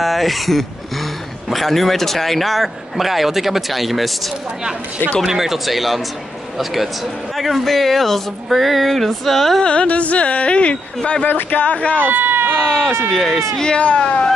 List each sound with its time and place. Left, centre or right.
0.0 s speech: centre
5.2 s speech: centre
9.6 s speech: left
9.8 s speech: left
11.2 s speech: left
12.0 s speech: right
12.5 s speech: centre
13.1 s speech: centre
13.7 s speech: left